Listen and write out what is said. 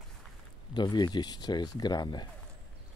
dowiedzieć, co jest grane.